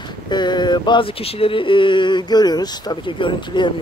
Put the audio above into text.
Bazı kişileri görüyoruz. Tabii ki görüntüleyemiyoruz.